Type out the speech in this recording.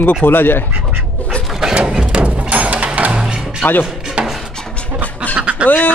उनको खोला जाए। आ जाओ।